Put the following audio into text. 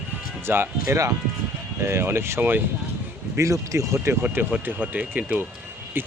যা এরা অনেক সময় বিলুপ্তি হতে হতে হতে হতে কিন্তু।